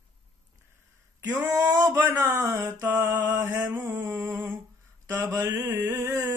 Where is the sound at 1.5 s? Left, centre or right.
Right.